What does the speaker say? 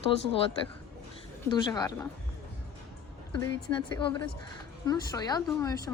100 злотих. Дуже гарно. Подивіться на цей образ. Ну що, я думаю, що